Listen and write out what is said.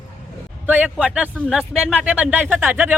તો એ ક્વાર્ટર્સ નર્સબેન માટે બંધાય છે, તો હાજર.